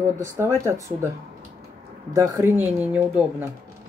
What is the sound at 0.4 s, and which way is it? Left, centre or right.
Speech, centre.